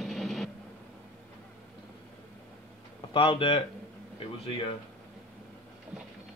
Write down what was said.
I found it. It was here.